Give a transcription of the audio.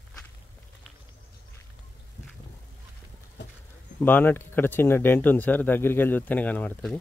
బానట్కి ఇక్కడ చిన్న డెంట్ ఉంది సార్, దగ్గరికి వెళ్ళి చూస్తేనే కనబడుతుంది.